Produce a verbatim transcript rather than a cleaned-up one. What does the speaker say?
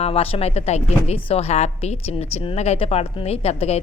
వర్షం అయితే తగ్గింది. So happy. చిన్న చిన్నగా అయితే పడుతుంది, పెద్దగా.